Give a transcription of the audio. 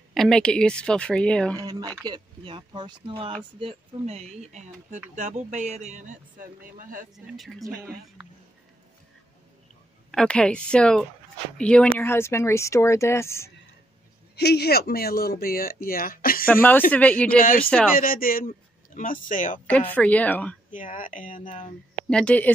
And make it useful for you. And make it, yeah, personalized it for me and put a double bed in it so me and my husband can camp. Okay, so you and your husband restored this? He helped me a little bit, yeah. But most of it you did yourself. Most of it I did myself. Good for you. Yeah, and now, is